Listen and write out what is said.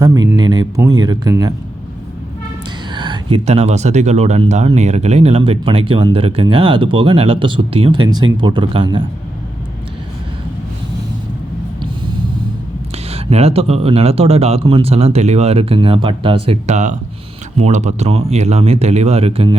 மின் இணைப்பும் இருக்குங்க. இத்தனை வசதிகளுடன் தான் நேயர்களே நிலம் விற்பனைக்கு வந்திருக்குங்க. அது போக நிலத்தை சுற்றியும் ஃபென்சிங் போட்டிருக்காங்க. நிலத்தோட டாக்குமெண்ட்ஸ் எல்லாம் தெளிவாக இருக்குங்க. பட்டா, சிட்டா, மூலப்பத்திரம் எல்லாமே தெளிவாக இருக்குங்க.